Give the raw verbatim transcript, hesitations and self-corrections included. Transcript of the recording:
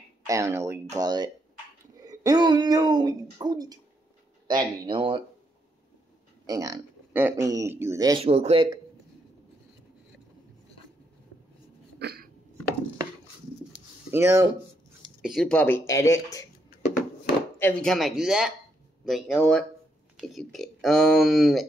I don't know what you call it. I don't know what you call it. Actually, you know what? Hang on. Let me do this real quick. You know, I should probably edit every time I do that. But you know what? It's okay. Um,